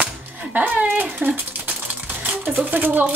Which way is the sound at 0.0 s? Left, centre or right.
Right.